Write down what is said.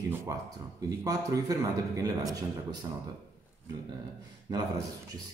4. Quindi 4 vi fermate perché in levare ci andrà questa nota nella frase successiva.